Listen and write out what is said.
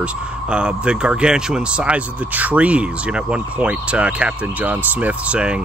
The gargantuan size of the trees. You know, at one point, Captain John Smith saying,